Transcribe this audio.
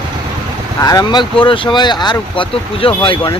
আরামবাগ পৌরসভায় আর কত পুজো হয় গণেশ?